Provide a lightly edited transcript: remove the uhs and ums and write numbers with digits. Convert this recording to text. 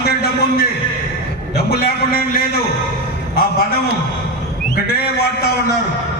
డబ్బు ఉంది, డబ్బు లేకుండా ఏం లేదు. ఆ పదము ఒకటే వాడుతా ఉన్నారు.